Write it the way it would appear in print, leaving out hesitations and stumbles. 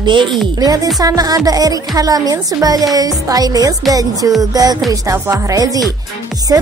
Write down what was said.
DI. Lihat di sana ada Erik Halamin sebagai stylist dan juga Krishna Fahrezi.